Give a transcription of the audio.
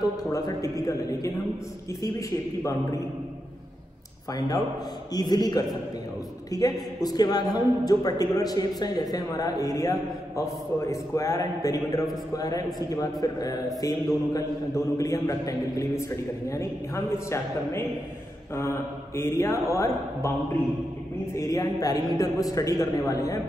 तो थोड़ा सा टिपिकल है, लेकिन हम किसी भी शेप की boundary find out easily कर सकते हैं, ठीक है। उसके बाद हम जो पर्टिकुलर शेप्स हैं, जैसे हमारा area of square and perimeter of square है, उसी के बाद फिर सेम दोनों के लिए हम रेक्टेंगल के लिए भी स्टडी करेंगे। यानी हम इस चैप्टर में एरिया और boundary, it means area and perimeter को स्टडी करने वाले हैं।